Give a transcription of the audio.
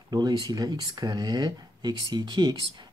Dolayısıyla x kare eksi 2x.